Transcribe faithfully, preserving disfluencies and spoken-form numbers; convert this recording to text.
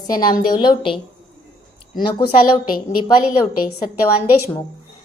Namdev Lavate, Nakusa Lavate, Deepali Lavate, Satyavan Deshmukh.